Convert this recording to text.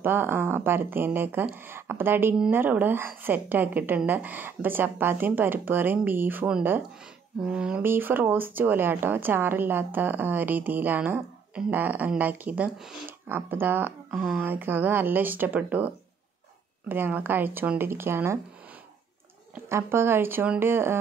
അപ്പോൾ പരത്തിയതിന്റെയൊക്കെ. അപ്പോൾ ദാ ഡിന്നർ ഇവിടെ സെറ്റാക്കിയിട്ടുണ്ട്. അപ്പോൾ ചപ്പാത്തിയും പരിപ്പ് കറിയും ബീഫും ഉണ്ട്. ബീഫ് റോസ്റ്റ് പോലെ കേട്ടോ, ചാറില്ലാത്ത രീതിയിലാണ് ഉണ്ടാക്കിയത്. അപ്പോൾ ദാ എനിക്കത് നല്ല ഇഷ്ടപ്പെട്ടു. അപ്പോൾ ഞങ്ങൾ കഴിച്ചുകൊണ്ടിരിക്കുകയാണ്. അപ്പോൾ കഴിച്ചുകൊണ്ട്.